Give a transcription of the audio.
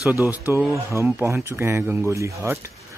सो दोस्तों हम पहुंच चुके हैं गंगोलीहाट।